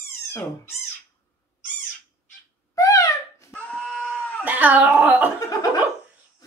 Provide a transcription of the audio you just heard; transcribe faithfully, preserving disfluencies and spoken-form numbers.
Oh.